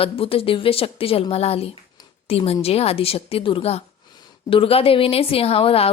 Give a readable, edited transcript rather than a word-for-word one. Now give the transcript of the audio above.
अद्भुत दिव्य शक्ती जन्माला आली. ती म्हणजे आदिशक्ती दुर्गा. दुर्गा देवीने सिंहावर.